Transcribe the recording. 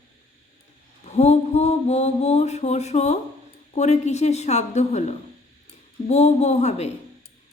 ভো ভো বো বো show show করে কিসের শব্দ হলো? বো বো হবে।